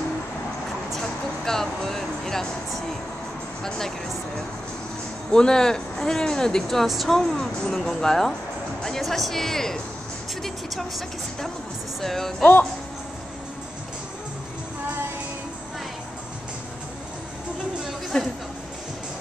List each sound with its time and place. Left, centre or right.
0.9 s speech: centre
5.3 s a woman's voice: centre
12.4 s speech: left
18.1 s a sound: centre